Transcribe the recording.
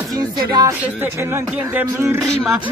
Serás este que no entiende mi rima.